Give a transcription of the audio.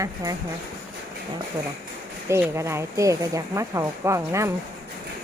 มา มา มา พู้นน่ะ เต้ก็ได้ เต้ก็อยากมาเข้ากล้องนำ